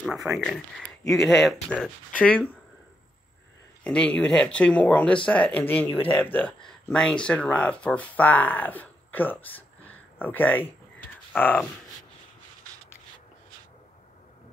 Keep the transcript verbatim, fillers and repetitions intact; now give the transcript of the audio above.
My finger in it. You could have the two, and then you would have two more on this side, and then you would have the main center rod for five cups. Okay. Um,